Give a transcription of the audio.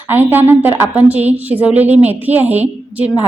आणि त्यानंतर आपण जी शिजवलेली मेथी आहे, जी